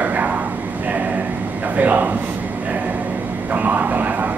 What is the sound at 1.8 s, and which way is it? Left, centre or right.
Speech, right.